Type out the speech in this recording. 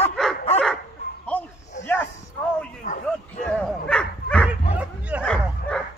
Oh, yes! Oh, you good girl! You good girl!